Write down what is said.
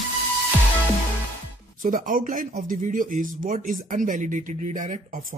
So the outline of the video is what is unvalidated redirect of